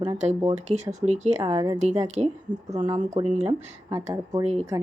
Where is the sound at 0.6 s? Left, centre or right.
Right.